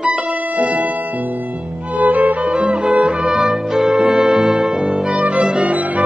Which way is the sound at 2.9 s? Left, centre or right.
Right.